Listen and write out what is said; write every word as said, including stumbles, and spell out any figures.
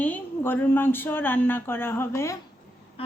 গরুর মাংস রান্না করা হবে।